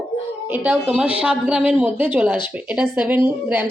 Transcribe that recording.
এটাও তোমার 7 গ্রামের মধ্যে চলে আসবে। এটা 7 গ্রাম।